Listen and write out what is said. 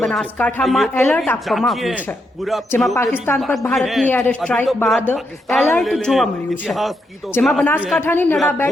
બનાસકાંઠામાં એલર્ટ આપવામાં આવ્યું છે, જેમાં પાકિસ્તાન પર ભારતની એર સ્ટ્રાઇક બાદ એલર્ટ જોવા મળ્યું છે, જેમાં બનાસકાંઠાની નડાબેટ.